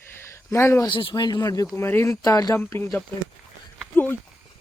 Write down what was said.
Man versus wild ಮಾಡಬೇಕು ಮಾರ್ರೆ. ಇಂಥ ಜಂಪಿಂಗ್ ಜಂಪಿಂಗ್.